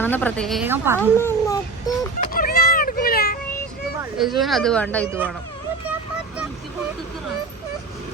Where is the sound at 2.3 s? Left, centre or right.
Left.